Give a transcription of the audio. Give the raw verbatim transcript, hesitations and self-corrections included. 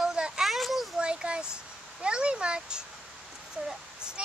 The animals like us really much. So that stay.